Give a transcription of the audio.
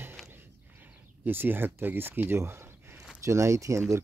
किसी हद तक इसकी जो चुनाई थी अंदर।